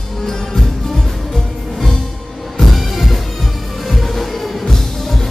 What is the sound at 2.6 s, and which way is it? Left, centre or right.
Music, centre.